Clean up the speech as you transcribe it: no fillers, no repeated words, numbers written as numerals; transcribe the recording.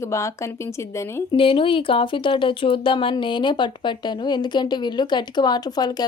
బాగా కనిపించిద్దని. నేను ఈ కాఫీ తోట చూద్దామని నేనే పట్టుపట్టాను. ఎందుకంటే వీళ్ళు కటిక వాటర్ ఫాల్కి.